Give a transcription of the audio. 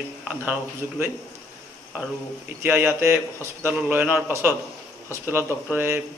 আন্ধাৰৰ সুযোগ লৈ। আৰু এতিয়া ইয়াতে হস্পিটেলত লৈ অনাৰ পাছত হস্পিটেলত ডক্টৰে।